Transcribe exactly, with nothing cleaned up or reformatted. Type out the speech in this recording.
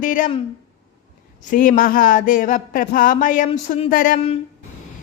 ശ്രീമഹാദേവപ്രഭാമയം സുന്ദരം.